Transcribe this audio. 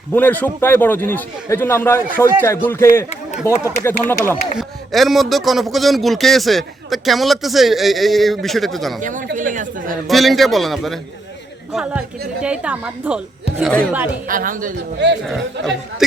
বোনের সুখটাই বড় জিনিস, এই জন্য আমরা স্বইচ্ছায় গুল খেয়ে বর পক্ষকে ধন্য করলাম। এর মধ্যে কোন পক্ষ যখন গুল খেয়েছে, তা কেমন লাগতেছে এই বিষয়টা একটু জানান। কেমন ফিলিং আসতেছে? ফিলিংটা বলেন আপনারা। ভালো আর কি, দুইটাই তো আমার দল, শ্বশুর বাড়ি। আলহামদুলিল্লাহ। ঠিক।